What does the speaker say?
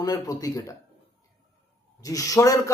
প্রতীক এটা। ঈশ্বরের।